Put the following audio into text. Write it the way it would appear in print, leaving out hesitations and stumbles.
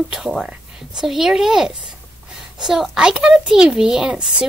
Tour. So here it is. So I got a TV and it's super.